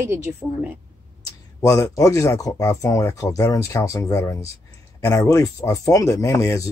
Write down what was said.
Did you form it? Well, the organization I formed what I call Veterans Counseling Veterans, and I formed it mainly, as